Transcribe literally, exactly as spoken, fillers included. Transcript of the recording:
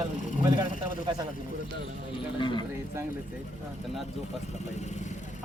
बैलगाडा क्षेत्राबद्दल काय सांगा तुम्ही? बैलगाडा क्षेत्र हे चांगलंच आहे, पण नाद जोपासला पाहिजे.